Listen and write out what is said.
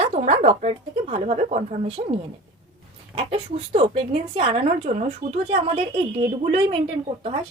তোমরা ডক্টরের থেকে ভালোভাবে কনফার্মেশন নিয়ে নেবে। একটা সুস্থ প্রেগনেন্সি আনানোর জন্য শুধু যে আমাদের এই ডেটগুলোই মেনটেন করতে হয়।